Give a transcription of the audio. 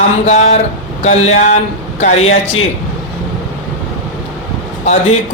कामगार कल्याण कार्याची अधिक.